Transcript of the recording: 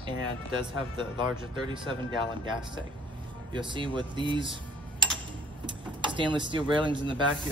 And it does have the larger 37-gallon gas tank. You'll see with these stainless steel railings in the back, you